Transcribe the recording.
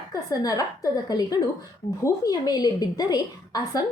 ರಕ್ಕಸನ ರಕ್ತದ ಕಲೆಗಳು ಭೂಮಿಯ ಮೇಲೆ ಬಿದ್ದರೆ.